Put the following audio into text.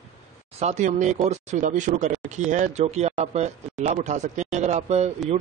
साथ ही हमने एक और सुविधा भी शुरू कर रखी है जो कि आप लाभ उठा सकते हैं। अगर आप